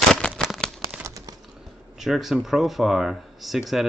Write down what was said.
Jurickson Profar, 6 out